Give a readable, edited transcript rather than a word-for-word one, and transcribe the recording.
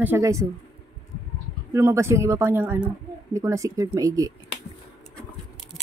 Na siya guys, oh. Lumabas yung iba pa niyang ano. Hindi ko na secured maigi.